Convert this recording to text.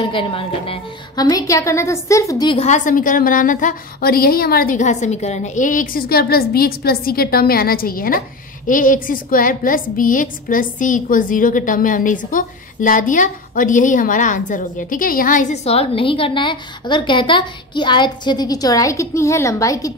का निर्माण करना है। हमें क्या करना था, सिर्फ द्विघात समीकरण बनाना था और यही हमारा द्विघात समीकरण है। A x square plus b x plus c के टर्म में आना चाहिए, है ना। A x square plus b x plus c equal 0 के टर्म में हमने इसको ला दिया और यही हमारा आंसर हो गया। ठीक है, यहाँ इसे सॉल्व नहीं करना है। अगर कहता कि आयत क्षेत्र की चौड़ाई कितनी है, लंबाई कितनी।